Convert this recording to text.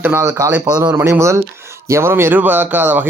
நாள் காலை 11 மணி முதல் எவரும் எதிர்பார்க்காத வகையில்.